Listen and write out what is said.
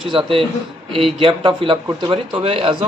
যাতে এই গ্যাপটা ফিল আপ করতে পারি। তবে অ্যাজ